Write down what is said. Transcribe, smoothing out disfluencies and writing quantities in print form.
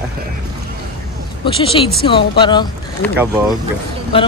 Magsha-shades nga ako para Kabog. Parang.